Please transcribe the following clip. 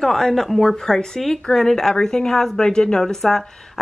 Gotten more pricey. Granted, everything has, but I did notice that.